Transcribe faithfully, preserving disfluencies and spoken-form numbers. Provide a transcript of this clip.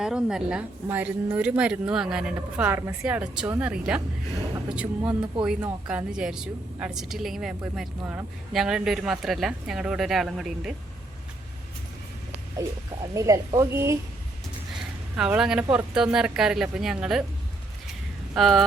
വേറെ ഒന്നല്ല, മരുന്നൊരു മരുന്ന് വാങ്ങാനുണ്ട്. അപ്പോൾ ഫാർമസി അടച്ചോന്നറിയില്ല. അപ്പോൾ ചുമ്മാ ഒന്ന് പോയി നോക്കാമെന്ന് വിചാരിച്ചു. അടച്ചിട്ടില്ലെങ്കിൽ വേഗം പോയി മരുന്ന് വാങ്ങണം. ഞങ്ങൾ രണ്ടുപേരും മാത്രമല്ല, ഞങ്ങളുടെ കൂടെ ഒരാളും കൂടി ഉണ്ട്. അയ്യോ, കാണില്ലല്ലോ. ഓഗി. അവളങ്ങനെ പുറത്തൊന്നും ഇറക്കാറില്ല. അപ്പോൾ ഞങ്ങൾ.